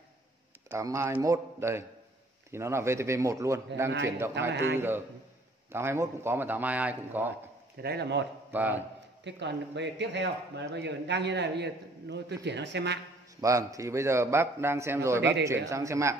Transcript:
821 đây thì nó là VTV1 luôn, đang chuyển động 24 giờ. 821 cũng có mà 822 cũng có. Thì đấy là một. Vâng. Thế còn bây giờ tiếp theo mà bây giờ đang như này, bây giờ tôi chuyển sang xem mạng. Vâng, thì bây giờ bác đang xem rồi, bác chuyển sang xem mạng.